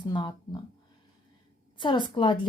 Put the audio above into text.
Знатно. Це розклад для